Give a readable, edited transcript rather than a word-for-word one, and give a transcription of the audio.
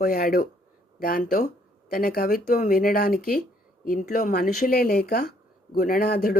పోయాడు. దాంతో తన కవిత్వం వినడానికి ఇంట్లో మనుషులే లేక గుణనాథుడు.